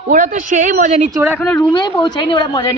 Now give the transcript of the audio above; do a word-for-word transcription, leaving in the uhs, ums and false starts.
ওরা তো সেই মজা নিচ্ছে, ওরা এখনো রুমে পৌঁছায়নি, ওরা মজা।